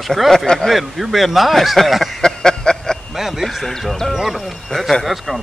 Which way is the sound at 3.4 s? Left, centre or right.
Centre.